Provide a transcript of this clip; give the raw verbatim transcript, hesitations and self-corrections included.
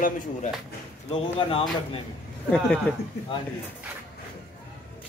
बड़ा मशहूर है लोगों का नाम रखने में। हाँ जी।